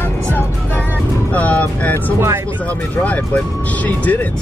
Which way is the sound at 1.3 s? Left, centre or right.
Centre.